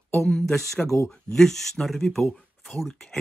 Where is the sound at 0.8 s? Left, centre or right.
Left.